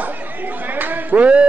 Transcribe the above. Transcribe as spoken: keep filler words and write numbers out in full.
Praise.